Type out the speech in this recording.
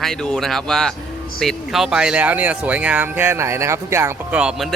ให้ดูนะครับว่าติดเข้าไปแล้วเนี่ยสวยงามแค่ไหนนะครับ ทุกอย่างประกอบเหมือนเดิม